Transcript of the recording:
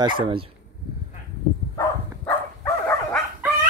Semecim.